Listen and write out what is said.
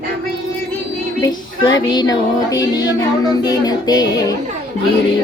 విశ్వవినోదిని నందినుతే గిరి.